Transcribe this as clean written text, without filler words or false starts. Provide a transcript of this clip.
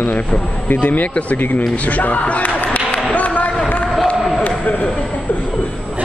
Einfach. Der merkt, dass der Gegner nicht so stark ist.